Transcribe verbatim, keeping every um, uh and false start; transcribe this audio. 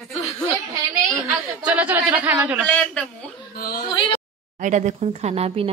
ଚલો ଚલો ଚલો, ଖାଇମା ଚલો। ଏଇଟା ଦେଖୁନ୍, ଖାନା ପିନା।